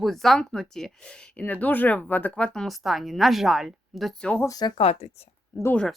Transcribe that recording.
Будь замкнуті і не дуже в адекватному стані. На жаль, до цього все катиться. Дуже.